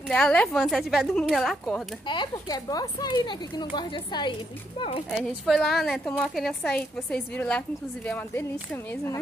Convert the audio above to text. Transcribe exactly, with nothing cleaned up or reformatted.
Ela levanta, se ela estiver dormindo, ela acorda. É, porque é bom açaí, né? Quem que não gosta de açaí? Muito bom. É, a gente foi lá, né? Tomou aquele açaí que vocês viram lá, que inclusive é uma delícia mesmo, né?